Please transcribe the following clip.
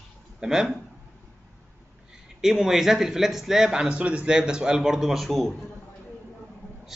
تمام؟ إيه مميزات ال flat slab عن ال solid slab؟ ده سؤال برضو مشهور.